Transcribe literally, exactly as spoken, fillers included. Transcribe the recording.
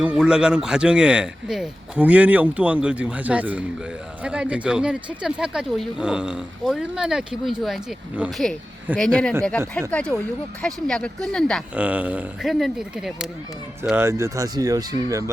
올라가는 과정에 네. 공연이 엉뚱한 걸 지금 하셔서 맞아. 그런 거야. 제가 이제 그러니까 작년에 칠 점 사까지 올리고 어. 얼마나 기분이 좋아하는지 어. 오케이, 내년엔 내가 팔까지 올리고 칼슘 약을 끊는다. 어. 그랬는데 이렇게 돼버린 거예요. 자, 이제 다시 열심히 맨발.